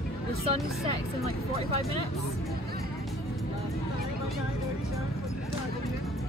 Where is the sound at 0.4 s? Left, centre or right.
Centre.